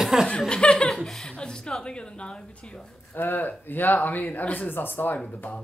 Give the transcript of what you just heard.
I just can't think of them now. Over to you, Alex. Yeah, I mean, ever since I started with the band,